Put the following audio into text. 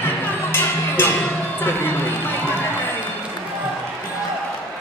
ចប់ទឹកទី1។